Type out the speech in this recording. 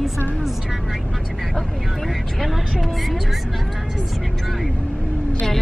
Okay, thank you. And what's your name? Turn left onto Scenic Drive. Jenna.